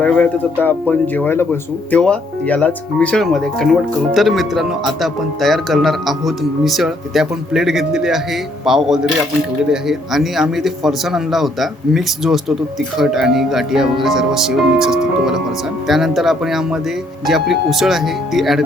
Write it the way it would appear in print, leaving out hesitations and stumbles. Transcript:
थोड्या वेळातच आता आपण जेवायला बसू, तेव्हा यालाच मिसळमध्ये कन्वर्ट करू. तर मित्रांनो, आता आपण तयार करणार आहोत मिसळ. तिथे आपण प्लेट घेतलेली आहे, पाव ऑलरेडी आपण ठेवलेले आहेत आणि आम्ही इथे फरसाण आणला होता मिक्स जो असतो तो तिखट आणि गाठिया वगैरे सर्व शेव मिक्स असतो तो वाला फरसाण. त्यानंतर आपण यामध्ये जी आपली उसळ आहे ती ॲड.